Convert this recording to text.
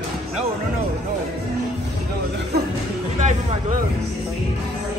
No. No. You're not even my gloves.